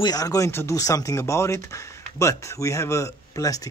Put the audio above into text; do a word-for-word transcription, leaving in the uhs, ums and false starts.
We are going to do something about it, but we have a plastic.